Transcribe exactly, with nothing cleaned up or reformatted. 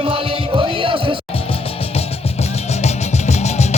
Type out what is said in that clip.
মালিক ওই আসে।